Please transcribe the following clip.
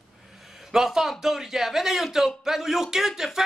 Men vad fan, dörrjäveln är ju inte öppen och Jocke är ju inte.